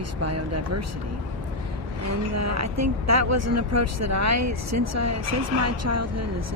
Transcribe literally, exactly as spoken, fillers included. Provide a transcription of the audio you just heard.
Biodiversity. And uh, I think that was an approach that I, since I, since my childhood and since